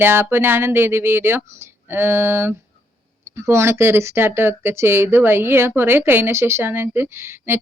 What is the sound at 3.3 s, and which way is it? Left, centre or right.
A woman's voice, right.